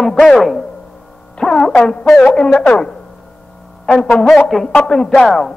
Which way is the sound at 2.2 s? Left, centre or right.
Centre.